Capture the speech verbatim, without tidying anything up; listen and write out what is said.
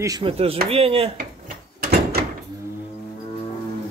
Mieliśmy te żywienie.